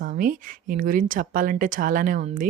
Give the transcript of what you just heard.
స్వామి. ఈయన గురించి చెప్పాలంటే చాలానే ఉంది.